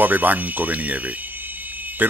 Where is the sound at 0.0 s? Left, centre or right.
Right.